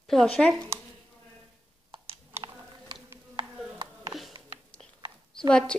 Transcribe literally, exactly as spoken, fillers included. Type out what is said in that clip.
Proszę. Zobaczcie.